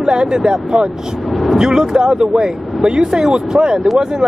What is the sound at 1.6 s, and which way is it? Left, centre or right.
Speech, centre.